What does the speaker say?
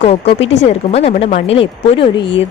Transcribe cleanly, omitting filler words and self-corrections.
cocopeat ചേർക്കുമ്പോൾ നമ്മുടെ മണ്ണിൽ എപ്പോഴും ഒരു